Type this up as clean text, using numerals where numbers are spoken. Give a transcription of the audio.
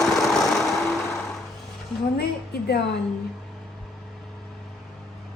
Вони ідеальні.